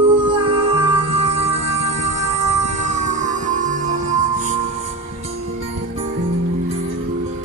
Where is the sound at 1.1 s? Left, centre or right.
Centre.